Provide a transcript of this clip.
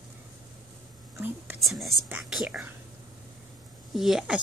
Let me put some of this back here. Yes.